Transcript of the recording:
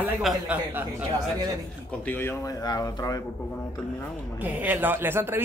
Largo que la serie de Nicky. Contigo yo no me. Otra vez por poco no terminamos, imagínate. Que esa entrevista.